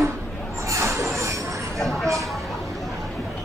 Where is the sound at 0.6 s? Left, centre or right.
Right.